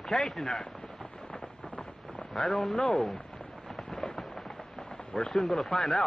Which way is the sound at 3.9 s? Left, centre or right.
Centre.